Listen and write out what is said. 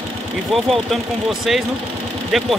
E vou voltando com vocês no decorrer.